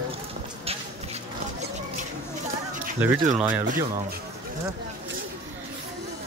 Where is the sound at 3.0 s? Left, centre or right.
Centre.